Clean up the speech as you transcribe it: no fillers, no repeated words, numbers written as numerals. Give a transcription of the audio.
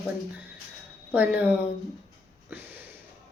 पण.